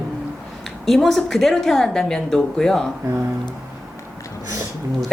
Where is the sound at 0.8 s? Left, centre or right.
Centre.